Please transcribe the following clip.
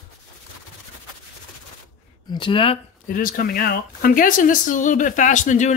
And see that? It is coming out. I'm guessing this is a little bit faster than doing